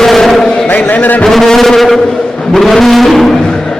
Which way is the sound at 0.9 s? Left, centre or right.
Left.